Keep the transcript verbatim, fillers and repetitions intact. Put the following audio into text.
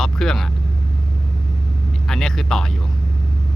Off เครื่องอ่ะ อันนี้คือต่ออยู่